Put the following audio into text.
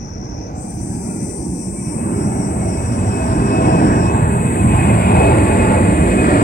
(no speech)